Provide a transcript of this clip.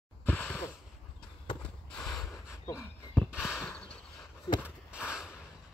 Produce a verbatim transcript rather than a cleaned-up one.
Kom. Kom. Sit.